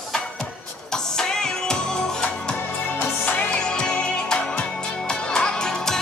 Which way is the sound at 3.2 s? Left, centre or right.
Left.